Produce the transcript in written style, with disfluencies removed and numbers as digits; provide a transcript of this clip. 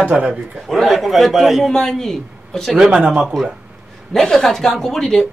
Atalabika. Olwo nga ayimba live. Tumumanyi. Rema Namakula. Naye ke kati kankubulire.